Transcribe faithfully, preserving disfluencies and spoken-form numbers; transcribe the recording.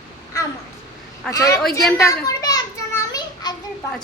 আমার। আচ্ছা, ওই- ওই গেমটা একজন মা করবে, একজন আমি, একজন পাপা।